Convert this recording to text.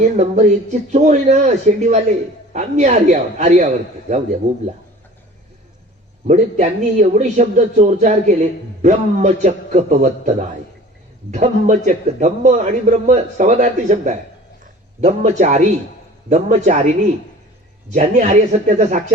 Number 1चे चोर आहे ना शेंडीवाले, आम्ही आर्यावरती जाऊ द्या बोंबला. म्हणजे त्यांनी एवढे शब्द चोरचार केले, ब्रह्मचक्क पवत्तनाय, धम्मचक्क, धम्म आणि ब्रह्म समानार्थी शब्द आहे. धम्मचारी, धम्मचारिणी, ज्यांनी आर्य सत्याचा साक्षात.